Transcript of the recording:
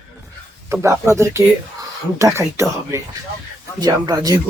তবে আপনাদেরকে দেখাইতে হবে যে আমরা যে।